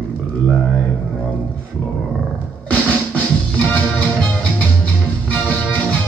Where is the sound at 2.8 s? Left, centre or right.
Centre.